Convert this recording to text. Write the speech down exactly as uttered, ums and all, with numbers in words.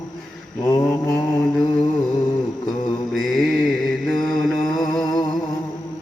মম দুঃখ বেদন।